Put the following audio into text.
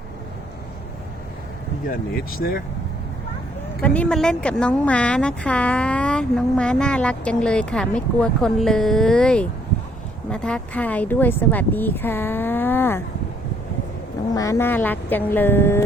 You got an itch there? วันนี้มาเล่นกับน้องม้านะคะน้องม้าน่ารักจังเลยค่ะ ไม่กลัวคนเลยมาทักทายด้วยสวัสดีค่ะ น้องม้าน่ารักจังเล